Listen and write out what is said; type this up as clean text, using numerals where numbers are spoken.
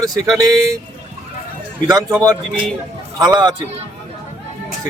সেখানে বিধানসভার যিনি খালা আছে।